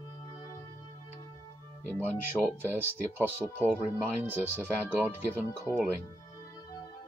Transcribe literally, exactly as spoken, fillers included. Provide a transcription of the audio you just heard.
In one short verse, the Apostle Paul reminds us of our God-given calling.